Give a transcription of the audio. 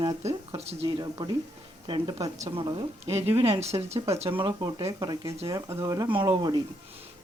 അതിനകത്ത് കുറച്ച് ജീരകപ്പൊടി, 2 പച്ചമുളക്, എരിവിനനുസരിച്ച് പച്ചമുളക് കൂട്ടുകയോ കുറയ്ക്കുകയോ ചെയ്യാം. അതുപോലെ മുളക് പൊടി.